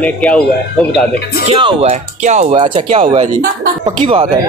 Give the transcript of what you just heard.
क्या हुआ है वो बता दे। क्या हुआ है, क्या हुआ है? अच्छा क्या हुआ है जी, पक्की बात है।